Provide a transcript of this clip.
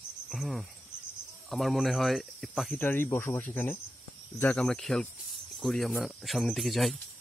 আমার মনে হয় এই পাখিটারই বসবাস এখানে। যাক, আমরা খেয়াল করি, আমরা সামনের দিকে যাই।